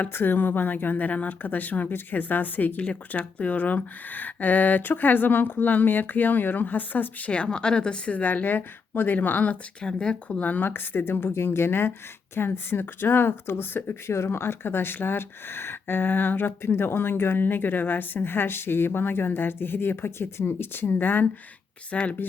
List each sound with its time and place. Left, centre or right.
0.1 s speech: left
7.3 s a woman's voice: centre
8.1 s speech: left
9.8 s speech: centre; by 13.9 s left
14.1 s speech: left
21.9 s speech: left